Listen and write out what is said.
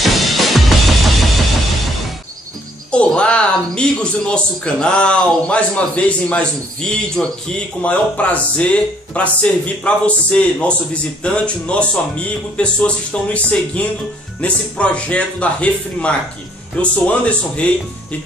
Olá, amigos do nosso canal, mais uma vez em mais um vídeo aqui, com o maior prazer para servir para você, nosso visitante, nosso amigo, pessoas que estão nos seguindo nesse projeto da Refrimac. Eu sou Anderson Rei e